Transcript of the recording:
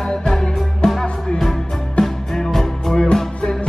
Isältäni varastin, niin loppui lapsen.